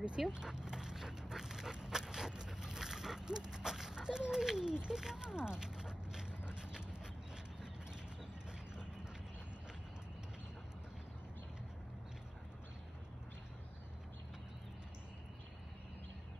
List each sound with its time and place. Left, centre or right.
0.3 s dog: centre